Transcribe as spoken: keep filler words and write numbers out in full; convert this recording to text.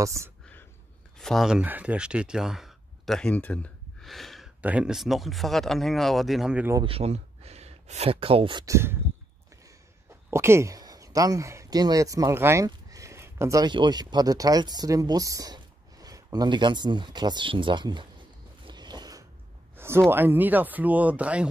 Fahren. Der steht ja da hinten. Da hinten ist noch ein Fahrradanhänger, aber den haben wir, glaube ich, schon verkauft. Okay, dann gehen wir jetzt mal rein. Dann sage ich euch ein paar Details zu dem Bus und dann die ganzen klassischen Sachen. So, ein Niederflur.